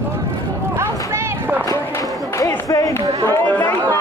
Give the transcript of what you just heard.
It's Finn!